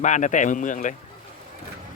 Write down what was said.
บ้านแต่เมืองๆเลย